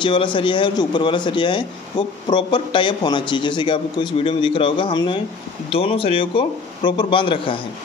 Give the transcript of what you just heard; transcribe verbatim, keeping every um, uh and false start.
नीचे वाला सरिया है और जो ऊपर वाला सरिया है वो proper tie up होना चाहिए। जैसे कि आपको इस वीडियो में दिख रहा होगा, हमने दोनों सरियों को प्रॉपर बांध रखा है।